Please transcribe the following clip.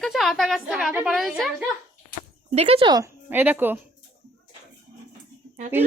দেখেছো আতা গাছ থেকে আতা পাড়া হয়েছে, দেখেছো? এই দেখো।